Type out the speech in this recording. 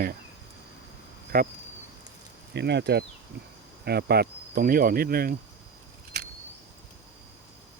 ครับ นี่น่าจะ ปาดตรงนี้ออกนิดนึง